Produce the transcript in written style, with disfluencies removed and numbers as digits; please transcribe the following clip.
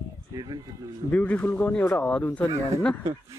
ब्युटिफुलको पनि एउटा हद हुन्छ नि यार, होइन?